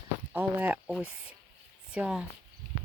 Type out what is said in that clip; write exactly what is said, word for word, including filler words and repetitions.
Але ось ця.